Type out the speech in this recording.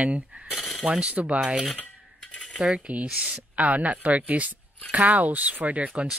Wants to buy turkeys, not turkeys, cows for their consumption.